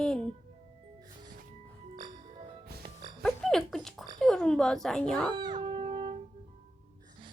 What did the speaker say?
Bak, beni gıcık oluyorum bazen ya.